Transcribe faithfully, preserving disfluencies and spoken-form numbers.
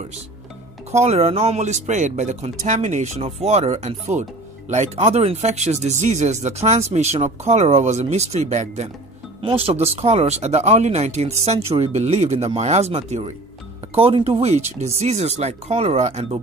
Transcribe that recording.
Cholera normally spread by the contamination of water and food. Like other infectious diseases, the transmission of cholera was a mystery back then. Most of the scholars at the early nineteenth century believed in the miasma theory, according to which diseases like cholera and